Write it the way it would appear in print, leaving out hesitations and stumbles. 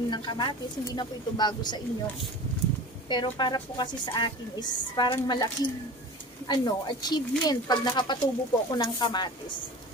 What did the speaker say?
Ng kamatis, hindi na po ito bago sa inyo. Pero para po kasi sa akin is parang malaking achievement pag nakapatubo po ako ng kamatis.